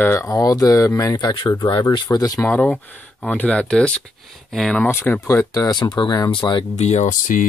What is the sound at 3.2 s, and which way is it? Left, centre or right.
Speech, left.